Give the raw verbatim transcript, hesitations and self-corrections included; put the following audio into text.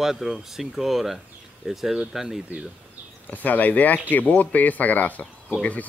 Cuatro, cinco horas, el cerdo está nítido. O sea, la idea es que bote esa grasa, porque si